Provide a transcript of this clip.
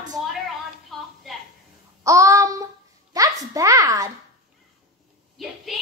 Water on top deck. That's bad. You think?